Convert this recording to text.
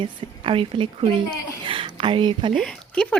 আছে আৰু এইফালে খুৰী আৰু এইফালে কি।